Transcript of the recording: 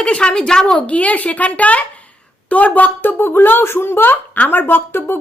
আমি যাব, গিয়ে সেখানটায় তোর বক্তব্যগুলোও শুনবো, আমার বক্তব্য।